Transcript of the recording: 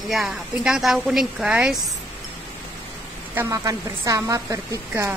Ya, pindang tahu kuning guys. Kita makan bersama bertiga.